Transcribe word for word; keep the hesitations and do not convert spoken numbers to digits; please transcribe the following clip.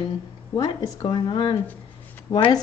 What is going on? Why is